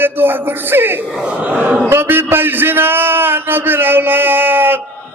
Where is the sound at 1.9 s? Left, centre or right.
Right.